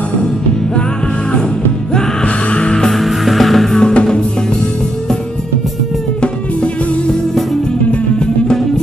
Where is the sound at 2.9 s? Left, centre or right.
Centre.